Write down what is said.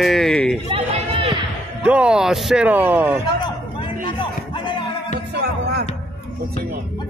2-0.